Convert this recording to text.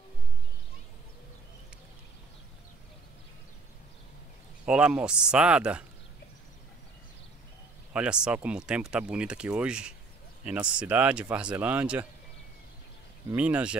Olá, moçada! Olha só como o tempo tá bonito aqui hoje, em nossa cidade, Varzelândia, Minas Gerais.